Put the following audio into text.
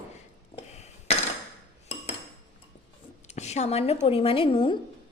সামান্য পরিমাণে নুন।